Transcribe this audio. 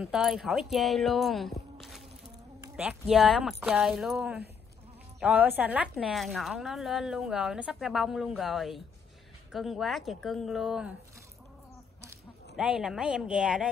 Tơi khỏi chê luôn. Tẹt dời ở mặt trời luôn. Trời ơi, xà lách nè, ngọn nó lên luôn rồi, nó sắp ra bông luôn rồi. Cưng quá trời cưng luôn. Đây là mấy em gà đây.